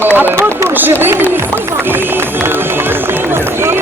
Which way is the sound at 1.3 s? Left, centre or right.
Right.